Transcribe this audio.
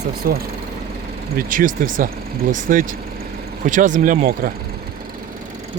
Це все відчистився, блистить. Хоча земля мокра.